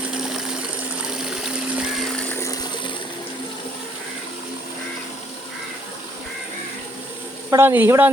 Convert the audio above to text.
ഇവിടെ വന്നിരി, ഇവിടെ.